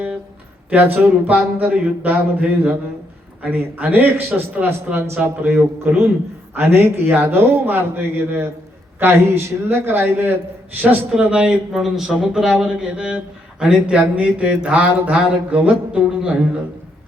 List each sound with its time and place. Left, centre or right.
0.7 s a man's voice: right
11.1 s speech: centre